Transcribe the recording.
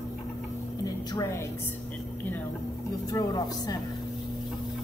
And it drags, you know, you'll throw it off center.